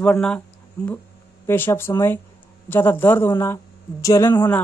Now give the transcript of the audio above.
बढ़ना, पेशाब समय ज़्यादा दर्द होना, जलन होना।